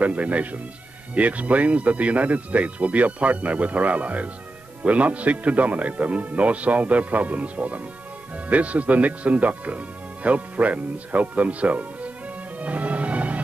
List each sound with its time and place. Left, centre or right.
0.0 s speech: right
12.5 s music: right